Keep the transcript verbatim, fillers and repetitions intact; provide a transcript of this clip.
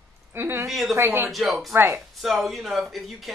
Mm-hmm. Via the form of jokes. Right. So, you know, if, if you can't.